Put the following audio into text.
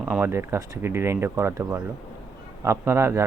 আমাদের কাছ থেকে ডিজাইনটা করাতে পারলো। আপনারা যারা